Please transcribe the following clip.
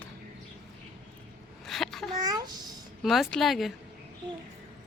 મસ્ત લાગે.